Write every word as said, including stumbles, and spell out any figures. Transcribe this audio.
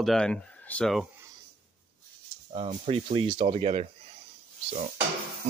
Done. So I'm pretty pleased altogether. So.